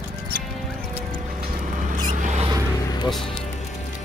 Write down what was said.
बस।